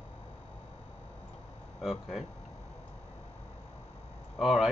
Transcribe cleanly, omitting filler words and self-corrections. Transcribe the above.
Okay. All right.